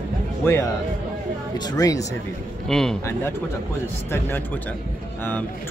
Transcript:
Where it rains heavily and that water causes stagnant water.